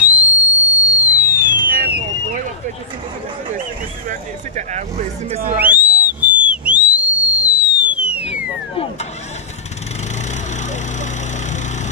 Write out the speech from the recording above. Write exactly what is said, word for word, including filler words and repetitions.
Ebo, bafethu, isimo sibe isimo sibe sithi akube isimo esiba.